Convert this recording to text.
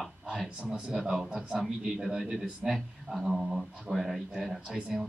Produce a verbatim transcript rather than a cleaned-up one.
はい、そんな姿をたくさん見ていただいてですね、あのタコやらイカやら海鮮を。